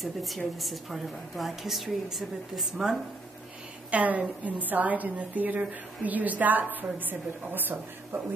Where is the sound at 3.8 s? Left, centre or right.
Right.